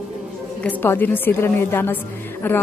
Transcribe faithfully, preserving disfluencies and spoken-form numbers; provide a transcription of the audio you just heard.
Gospodinu Sidranu je danas